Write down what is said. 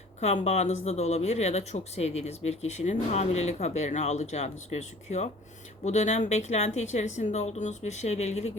Kan bağınızda da olabilir ya da çok sevdiğiniz bir kişinin hamilelik haberini alacağınız gözüküyor. Bu dönem beklenti içerisinde olduğunuz bir şeyle ilgili.